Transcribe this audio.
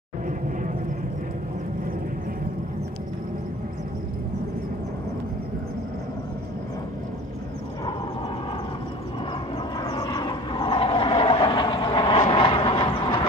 (no speech)